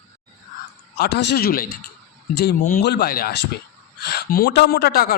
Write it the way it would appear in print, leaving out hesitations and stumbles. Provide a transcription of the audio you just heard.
28শে জুলাই থেকে যেই মঙ্গল বাইরে আসবে, মোটা মোটা টাকা।